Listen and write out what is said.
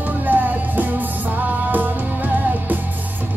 Let you.